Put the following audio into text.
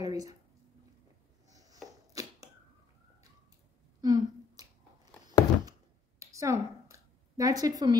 Calories. So that's it for me.